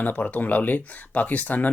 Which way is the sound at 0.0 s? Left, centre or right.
Left.